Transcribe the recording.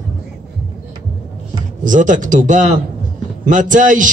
זאת הכתובה. מצא.